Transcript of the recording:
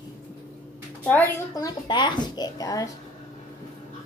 It's already looking like a basket, guys.